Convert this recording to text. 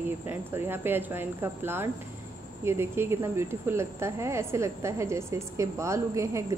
Friends. और यहाँ पे अजवाइन का प्लांट, ये देखिए कितना ब्यूटीफुल लगता है, ऐसे लगता है जैसे इसके बाल उगे हैं।